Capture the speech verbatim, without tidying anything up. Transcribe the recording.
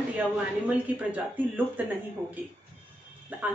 या वो एनिमल की प्रजाति लुप्त नहीं होगी।